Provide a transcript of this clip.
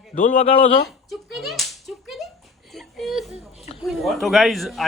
ઢોલ વગાડો છો? તો ગાઈઝ.